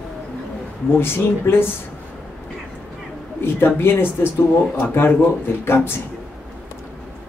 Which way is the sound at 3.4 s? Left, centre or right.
Left.